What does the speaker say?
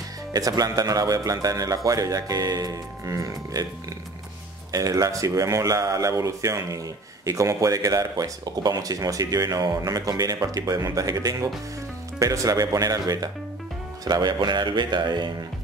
Esta planta no la voy a plantar en el acuario, ya que si vemos la evolución y cómo puede quedar, pues ocupa muchísimo sitio y no me conviene por el tipo de montaje que tengo, pero se la voy a poner al beta. Se la voy a poner al beta en